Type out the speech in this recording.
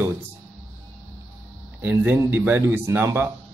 And then divide with number.